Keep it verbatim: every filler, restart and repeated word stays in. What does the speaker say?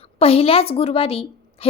पहिल्याच गुरुवारी. हे.